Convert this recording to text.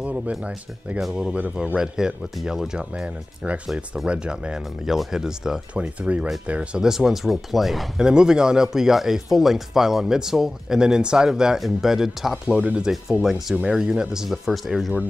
A little bit nicer. They got a little bit of a red hit with the yellow Jumpman, and or actually it's the red Jumpman and the yellow hit is the 23 right there. So this one's real plain. And then moving on up, we got a full-length Phylon midsole, and then inside of that, embedded top-loaded, is a full-length Zoom Air unit. This is the first Air Jordan